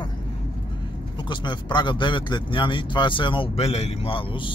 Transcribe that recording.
Тук сме в Прага 9 Летняни. Това е все едно Обеля или Младост.